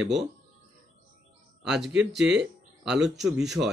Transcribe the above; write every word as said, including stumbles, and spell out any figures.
নেব। আজকের যে আলোচ্য বিষয়।